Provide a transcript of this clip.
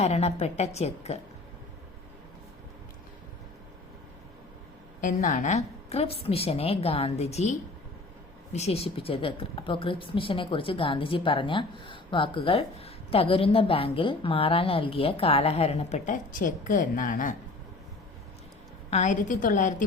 ഹരണപ്പെട്ട check എന്നാണ് Cripps മിഷനെ ഗാന്ധിജി വിശേഷിപ്പിച്ചത്. അപ്പോൾ ക്രിപ്സ് മിഷനെ കുറിച്ച് ഗാന്ധിജി പറഞ്ഞ വാക്കുകൾ തകരുന്ന ബാങ്കിൽ മാറാൻ നൽകിയ കാലഹരണപ്പെട്ട ചെക്ക് എന്നാണ്. 1900.